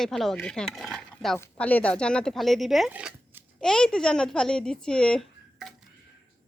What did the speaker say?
ফালাও আগে, হ্যাঁ দাও, ফালিয়ে দাও, জান্নাতে ফালিয়ে দিবে। এই তো জান্নাত ফালিয়ে দিচ্ছে।